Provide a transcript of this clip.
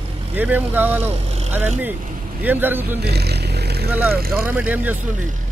ఏమేమి కావాలో అవన్నీ ఏం జరుగుతుంది, ఇవాళ గవర్నమెంట్ ఏం చేస్తుంది.